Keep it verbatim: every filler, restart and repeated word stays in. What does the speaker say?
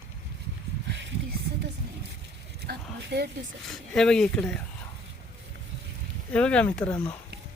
दिसतच नाही आतमध्ये, दिसत नाही. हे बघ इकडे, हे बघा मित्रांनो.